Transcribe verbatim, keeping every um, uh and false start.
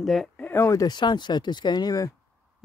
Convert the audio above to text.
The, oh, the sunset is going even.